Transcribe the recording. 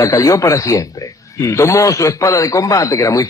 Calló para siempre. Tomó su espada de combate, que era muy